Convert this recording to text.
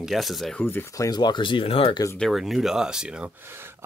Guesses at who the Planeswalkers even are because they were new to us, you know.